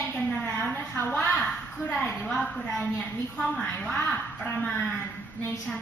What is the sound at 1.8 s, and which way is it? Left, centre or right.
Speech, left.